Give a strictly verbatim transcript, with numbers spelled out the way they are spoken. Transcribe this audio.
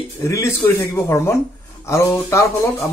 Release কৰি থাকিব hormone আৰু তাৰ ফলত।